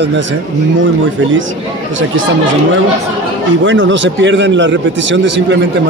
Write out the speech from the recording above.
Me hace muy, muy feliz. Pues aquí estamos de nuevo. Y bueno, no se pierdan la repetición de Simplemente.